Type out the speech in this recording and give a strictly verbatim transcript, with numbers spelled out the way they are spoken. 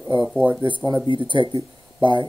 uh, part that's gonna be detected by.